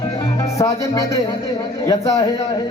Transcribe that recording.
साजन बेंद्रे याचा आहे.